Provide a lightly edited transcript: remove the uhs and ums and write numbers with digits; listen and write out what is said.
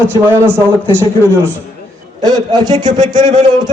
Ayağına sağlık. Teşekkür ediyoruz. Evet, erkek köpekleri böyle orta.